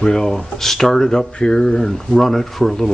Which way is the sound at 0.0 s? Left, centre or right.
Centre.